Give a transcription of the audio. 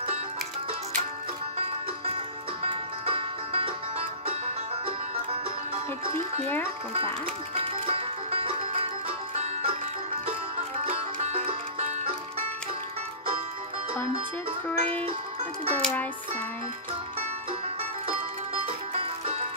Here, go back. 1, 2, 3, go to the right side.